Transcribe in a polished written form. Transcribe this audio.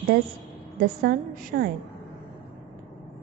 Does the sun shine?